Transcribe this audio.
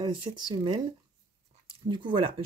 cette semaine. Du coup voilà,